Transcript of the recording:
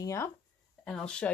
Up, and I'll show